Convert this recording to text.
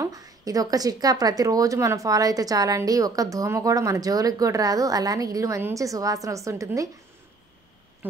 ఇది ఒక్క చిట్కా ప్రతిరోజు మనం ఫాలో అయితే చాలండి, ఒక్క దోమ కూడా మన జోలికి కూడా రాదు. అలానే ఇల్లు మంచి సువాసన వస్తుంటుంది.